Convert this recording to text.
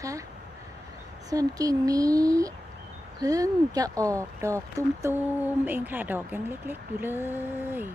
คะ ส่วนกิ่งนี้ เพิ่งจะออกดอกตุ้มๆเองค่ะ ดอกยังเล็กๆอยู่เลย